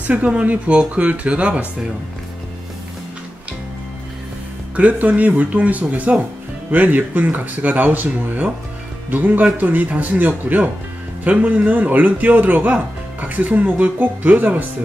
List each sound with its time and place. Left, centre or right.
0.0 s speech: right
4.7 s speech: right